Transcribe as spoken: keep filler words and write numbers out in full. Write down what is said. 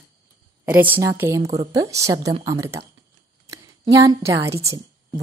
രചന K M Kurup, ശബ്ദം അമൃത. ഞാൻ രാരിച്ചൻ.